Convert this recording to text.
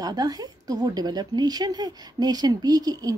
ज़्यादा है तो वो डेवलप्ड नेशन है, नेशन बी की।